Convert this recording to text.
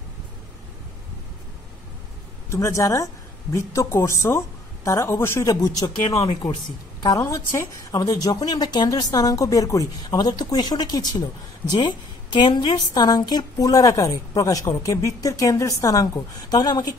তোমরা যারা বৃত্ত করছো তারা অবশ্যই এটা বুঝছো কেন আমি করছি। কারণ হচ্ছে আমাদের যখনই আমরা কেন্দ্রের স্থানাঙ্ক বের করি, আমাদের তো কোয়েশ্চনটা কি ছিল যে কেন্দ্রের স্থানাঙ্কের পোলার আকারে প্রকাশ করো, বৃত্তের কেন্দ্রের স্থানাঙ্ক। তাহলে আমাকে